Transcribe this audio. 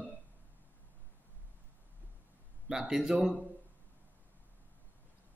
Bạn Tiến Dũng.